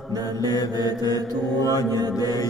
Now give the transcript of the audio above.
Në ledhet e tua një.